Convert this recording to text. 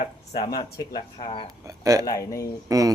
สามารถเช็คราคาอะไหล่ใน